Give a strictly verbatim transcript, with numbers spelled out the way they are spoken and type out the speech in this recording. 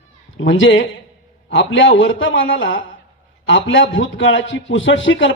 म्हणजे आपल्या वर्तमानाला आपल्या भूतकाळाची पुसटशी कल्पना.